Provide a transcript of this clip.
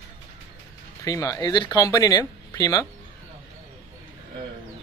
Prima. Is it company name? Prima?